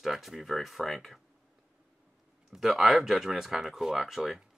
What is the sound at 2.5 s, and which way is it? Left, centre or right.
Speech, centre.